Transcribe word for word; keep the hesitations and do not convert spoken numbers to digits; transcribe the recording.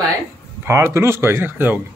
फाड़ तो लो उसको, ऐसे खा जाओगे।